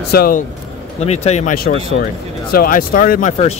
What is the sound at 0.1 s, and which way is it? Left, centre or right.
Speech, left.